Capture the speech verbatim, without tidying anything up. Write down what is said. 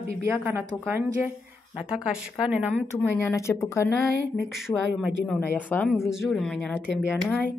Bibi yako anatoka nje, nataka ashikane na mtu mwenye anachepuka naye, make sure hayo majina unayafahamu vizuri, mwenye anatembea naye.